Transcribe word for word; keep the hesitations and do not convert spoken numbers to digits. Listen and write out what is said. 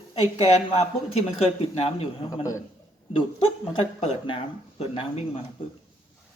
ไอ้แกนมาปุ๊บที่มันเคยปิดน้ำอยู่ มันก็เปิด ดูดปุ๊บมันก็เปิดน้ำเปิดน้ำวิ่งมาปุ๊บ